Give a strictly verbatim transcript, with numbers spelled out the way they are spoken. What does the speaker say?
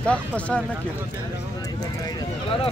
تخ پسر نکرد.